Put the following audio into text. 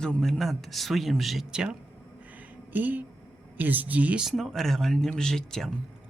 Над своїм життям і із дійсно реальним життям.